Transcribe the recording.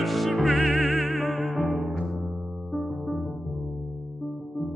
Schmidt.